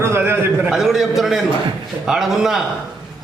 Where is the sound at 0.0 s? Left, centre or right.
Right.